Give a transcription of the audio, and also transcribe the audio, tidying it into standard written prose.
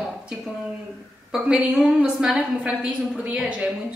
Tipo, para comerem um numa semana, como o Franco diz, um por dia, já é muito.